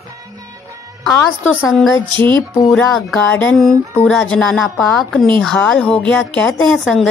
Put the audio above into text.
आज तो संगत जी पूरा गार्डन, पूरा जनाना पार्क निहाल हो गया। कहते हैं संगत।